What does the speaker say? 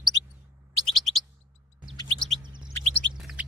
(no speech)